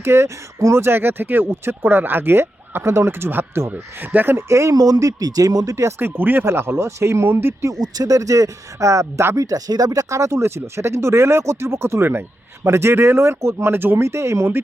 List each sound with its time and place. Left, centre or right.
0.0 s speech: right
4.7 s speech: right
6.0 s speech: right
7.7 s speech: right